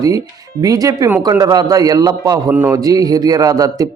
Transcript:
BJP ಮುಖಂಡರಾದ ಯಲ್ಲಪ್ಪ ಹೊನ್ನೋಜಿ, ಹಿರಿಯರಾದ.